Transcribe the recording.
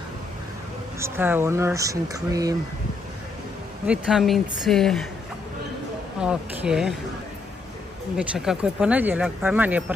Šta je ovo? Nourishing cream. Vitamin C. Ok. Biće kako je ponedjeljak, pa je manje.